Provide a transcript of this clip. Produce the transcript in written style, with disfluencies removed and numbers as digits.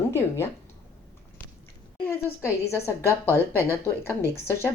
घेऊया. ह्या जो कैरीचा सगळा पल्प आहे ना, तो एका मिक्सरच्या